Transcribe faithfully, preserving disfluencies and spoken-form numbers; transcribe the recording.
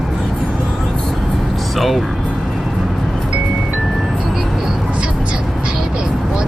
서울. 통행료 삼천팔백 원.